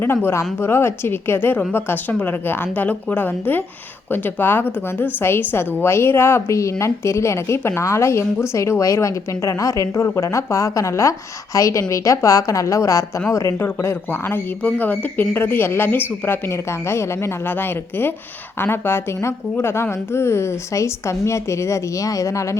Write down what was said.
நம்ம ஒரு 50 ரூபா வச்சு விற்கிறதே ரொம்ப கஷ்டம் போல இருக்குது. அந்த அளவுக்கு கூட வந்து கொஞ்சம் பார்க்கறதுக்கு வந்து சைஸ் அது ஒயராக அப்படி என்னன்னு தெரியல எனக்கு. இப்போ நானாக எங்கள் ஊர் சைடு ஒயர் வாங்கி பின்னுறேன்னா 2 ரோல் கூடனா பார்க்க நல்லா ஹைட் அண்ட் வெயிட்டாக பார்க்க நல்லா ஒரு அர்த்தமாக ஒரு 2 ரோல் கூட இருக்கும். ஆனால் இவங்க வந்து பின்னுறது எல்லாமே சூப்பராக பின்னிருக்காங்க, எல்லாமே நல்லா தான் இருக்குது. ஆனால் பார்த்தீங்கன்னா கூட தான் வந்து சைஸ் கம்மியாக தெரியுது. அது ஏன் எதனாலன்னு.